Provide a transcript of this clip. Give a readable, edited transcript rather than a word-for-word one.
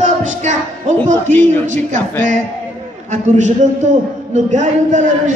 Buscar um pouquinho de café. A coruja cantou no galho da laranja.